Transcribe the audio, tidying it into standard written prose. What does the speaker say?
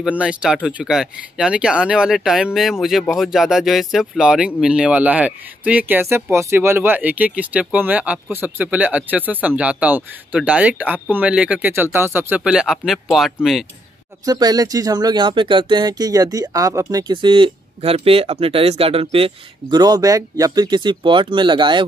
बनना स्टार्ट हो चुका है, यानी कि आने वाले टाइम में मुझे बहुत ज़्यादा जो है इससे फ्लावरिंग मिलने वाला है। तो ये कैसे पॉसिबल हुआ, एक एक स्टेप को मैं आपको सबसे पहले अच्छे से समझाता हूँ। तो डायरेक्ट आपको मैं लेकर के चलता हूँ सबसे पहले अपने पॉट में। सबसे पहले चीज़ हम लोग यहाँ पे करते हैं कि यदि आप अपने किसी घर पे, अपने टेरेस गार्डन पे ग्रो बैग या फिर किसी पॉट में लगाए।